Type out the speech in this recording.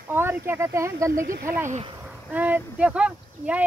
और क्या कहते हैं गंदगी फैलाई है। देखो यह।